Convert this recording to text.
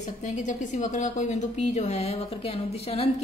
सकते हैं कि जब किसी वक्र का कोई बिंदु P जो है वक्र के अनुदिश अनंत की।